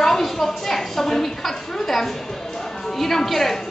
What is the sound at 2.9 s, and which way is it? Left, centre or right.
Speech, centre.